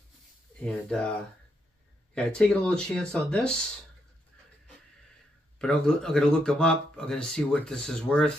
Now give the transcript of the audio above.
And yeah, taking a little chance on this, but I'm going to look them up. I'm going to see what this is worth.